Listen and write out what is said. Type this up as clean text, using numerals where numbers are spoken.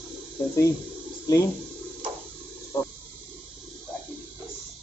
You can see it's clean. Stop packaging this.